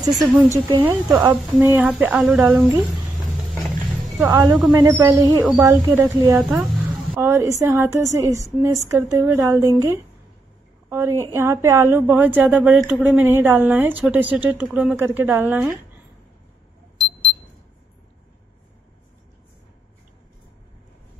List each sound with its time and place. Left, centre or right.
0.1 s speech: centre
0.5 s a woman's voice: centre
4.2 s a woman's voice: centre